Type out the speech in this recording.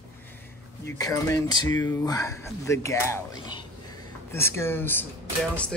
You come into the galley. This goes downstairs.